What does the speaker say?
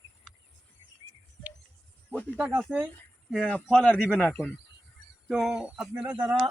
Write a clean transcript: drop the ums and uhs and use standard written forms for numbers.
প্রতিটা গাছে ফল আর দিবে না এখন। তো আপনারা যারা